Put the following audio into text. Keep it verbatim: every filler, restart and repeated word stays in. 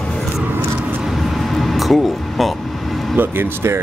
Cool, huh? Look, in stereo.